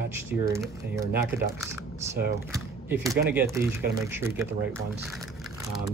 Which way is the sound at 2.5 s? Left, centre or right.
Centre.